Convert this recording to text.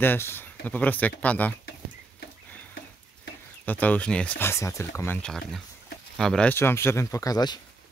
Deszcz, no po prostu jak pada, to to już nie jest pasja, tylko męczarnia. Dobra, jeszcze wam przyszedłem pokazać.